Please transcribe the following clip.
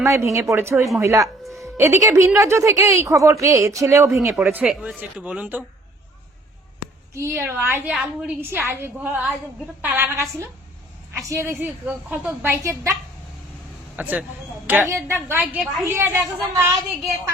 কান্নায় ভেঙে পড়েছে ওই মহিলা। এদিকে ভিন রাজ্য থেকে এই খবর পেয়ে ছেলেও ভেঙে পড়েছে। হয়েছে একটু বলুন তো। কি আর আজ আলু বাড়ি গেছি, আজ ঘর আজ গেটের তালা লাগা ছিল, আসিয়ে দেখছি কত বাইকের দাগ। আচ্ছা, বাইকের দাগ, বাইক গেট খুলিয়ে দেখো আজ গেট।